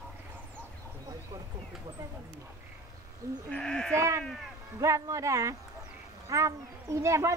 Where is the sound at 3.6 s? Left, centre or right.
Centre.